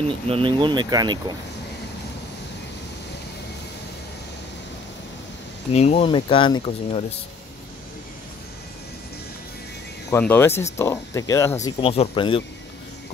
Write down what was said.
No, ningún mecánico. Ningún mecánico, señores. Cuando ves esto, te quedas así como sorprendido.